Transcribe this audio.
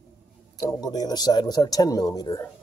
And we'll go to the other side with our 10 millimeter.